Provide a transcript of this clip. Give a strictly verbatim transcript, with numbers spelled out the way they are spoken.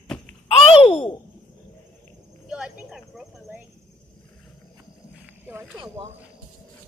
Oh! Yo, I think I broke my leg. Yo, I can't walk.